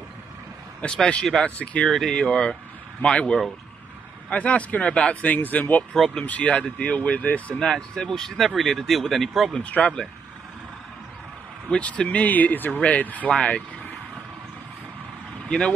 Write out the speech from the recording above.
Especially about security or my world. I was asking her about things and what problems she had to deal with, this and that. She said, well, she's never really had to deal with any problems traveling. Which to me is a red flag. You know